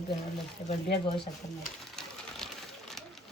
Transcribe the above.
અલગ છે, પણ ભેગો હશે કરી નાખ.